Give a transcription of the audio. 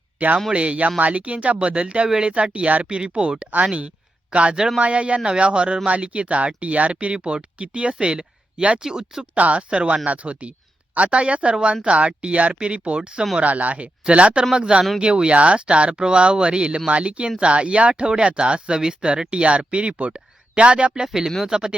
त्यामुळे या मालिकेंच्या बदलत्या वेळेचा TRP report आणि काजळमाया या नव्या हॉरर मालिकेचा TRP report किती असेल याची उत्सुकता सर्वांनाच होती. आता या सर्वांचा TRP report समोर आला आहे. चला तर मग जाणून घेऊया स्टार प्रवाहावरील मालिकेंचा या आठवड्याचा सविस्तर TRP report. त्याआधी आपल्या फिल्मी उचापती.